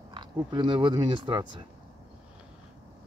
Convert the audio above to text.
Купленные в администрации.